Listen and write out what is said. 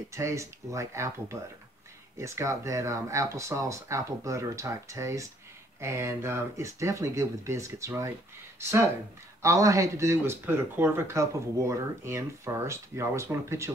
It tastes like apple butter. It's got that applesauce, apple butter type taste, and it's definitely good with biscuits, right? So all I had to do was put a quarter of a cup of water in first. You always want to put your